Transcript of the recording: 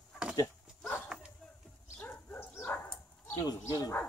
Gel. Gel kuzum, gel kuzum.